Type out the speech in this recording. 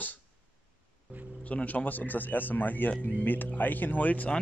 Sondern schauen wir es uns das erste Mal hier mit Eichenholz an.